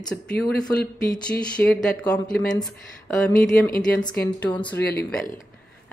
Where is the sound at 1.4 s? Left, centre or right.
Centre.